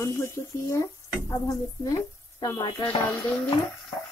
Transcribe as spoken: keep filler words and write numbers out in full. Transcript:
हो चुकी है। अब हम इसमें टमाटर डाल देंगे।